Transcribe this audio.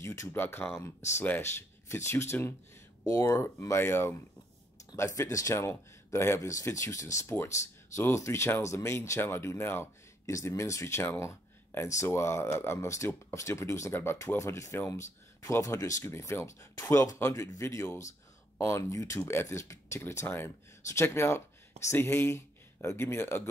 youtube.com/fitzhouston, or my fitness channel that I have is Fitz Houston Sports. So those three channels. The main channel I do now is the ministry channel. And so I'm still producing. I got about 1,200 videos on YouTube at this particular time. So check me out. Say hey. Give me a